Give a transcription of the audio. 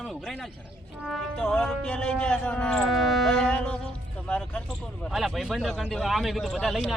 અમે ઉઘરાઈ ના છે. એક તો 100 રૂપિયા લઈ ગયા છો ને બે આલો છો તો મારો ખર્ચો કોણ ભરે? અલા ભાઈબંધ કંદી આમે કીધું બધા લઈને.